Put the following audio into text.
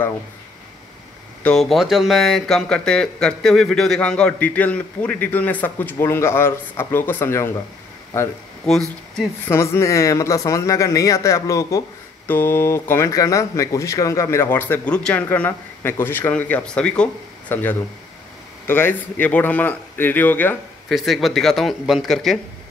रहा हूँ। तो बहुत जल्द मैं काम करते करते हुए वीडियो दिखाऊंगा और डिटेल में, पूरी डिटेल में सब कुछ बोलूँगा और आप लोगों को समझाऊंगा। और कोई चीज़ समझ में अगर नहीं आता है आप लोगों को तो कमेंट करना, मैं कोशिश करूँगा। मेरा WhatsApp group join करना, मैं कोशिश करूँगा कि आप सभी को समझा दूँ। तो गाइज़ ये बोर्ड हमारा रेडी हो गया, फिर से एक बार दिखाता हूँ बंद करके।